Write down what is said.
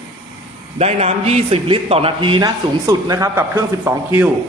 ได้น้ำ 20 ลิตรต่อนาทีนะ สูงสุดนะครับ กับเครื่อง 12 คิว